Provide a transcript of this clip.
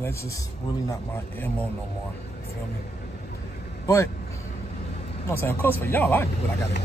That's just really not my MO no more. You feel me? But, you know what I'm saying? Of course, for y'all, I do what I gotta